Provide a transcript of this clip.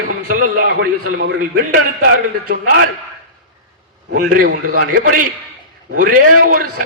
ஸல்லல்லாஹு அலைஹி வஸல்லம் அவர்கள் வென்றெடுத்தார்கள் என்று சொன்னால் ஒன்றே ஒன்றுதான். எப்படி? ஒரே ஒரு